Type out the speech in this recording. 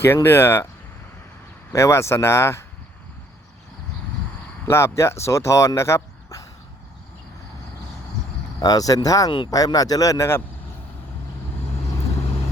เขียงเนื้อ แม่วาสนา ลาบยะโสธรนะครับ เส้นทางไปอำนาจเจริญนะครับ